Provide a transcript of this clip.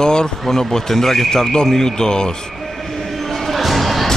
Bueno, pues tendrá que estar 2 minutos.